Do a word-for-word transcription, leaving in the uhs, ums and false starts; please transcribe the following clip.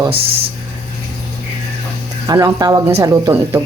Ano ang tawag niyo sa lutong ito?